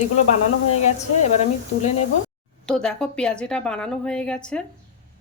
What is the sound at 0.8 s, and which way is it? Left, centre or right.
Speech, left.